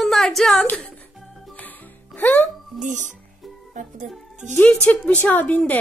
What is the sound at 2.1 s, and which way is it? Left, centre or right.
Speech, left.